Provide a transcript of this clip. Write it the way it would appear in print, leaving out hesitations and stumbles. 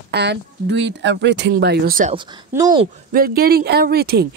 and do it everything by yourself. No, we are getting everything.